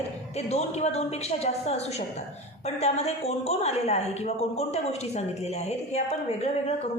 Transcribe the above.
ते दोन किंवा दोनपेक्षा जास्त असू शकतात, पण त्यामध्ये कोण कोण आलेलं आहे किंवा कोणकोणत्या गोष्टी सांगितलेल्या आहेत हे आपण वेगळं वेगळं करून.